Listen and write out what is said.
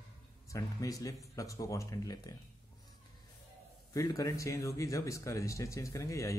Shunt में, इसलिए flux को कांस्टेंट लेते हैं। Field current change होगी जब इसका रेजिस्टेंस चेंज करेंगे या।